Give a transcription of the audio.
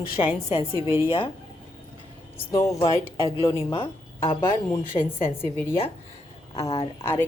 Shine sansevieria, snow white aglaonema, আবার moonshine স্যান্সেভেরিয়া, আর আরেক।